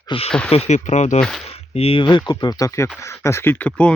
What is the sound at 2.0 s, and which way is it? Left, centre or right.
Speech, left.